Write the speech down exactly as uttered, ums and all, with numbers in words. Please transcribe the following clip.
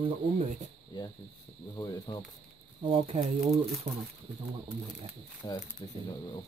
We got one minute. Yeah, we hold this one up. Oh, okay, you hold this one up because I've got one minute left. Uh, this is not real.